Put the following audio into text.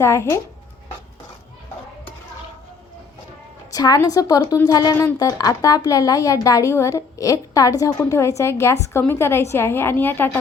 आहे. छान असं परतून झाल्यानंतर आता आपल्याला या डाळीवर एक ताट झाकून ठेवायचं आहे. गॅस कमी करायची आहे आणि या.